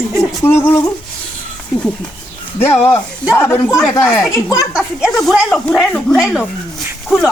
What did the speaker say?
কুলু কুলু কুলু। দেও বাপ এরম করে তাই। কি করতাছে? এই যে ঘুরাইলো ঘুরাইলো ঘুরাইলো, খুলো।